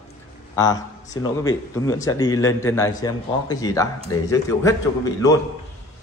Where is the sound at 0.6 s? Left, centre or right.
Centre.